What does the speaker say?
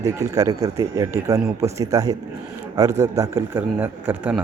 देखील कार्यकर्ते या ठिकाणी उपस्थित आहेत. अर्ज दाखल करताना.